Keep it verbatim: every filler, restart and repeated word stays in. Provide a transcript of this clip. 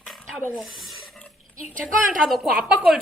다 먹어. 이, 제 거는 다 넣고 아빠 걸.